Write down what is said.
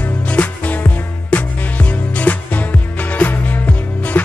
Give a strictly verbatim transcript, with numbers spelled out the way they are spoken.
(no speech)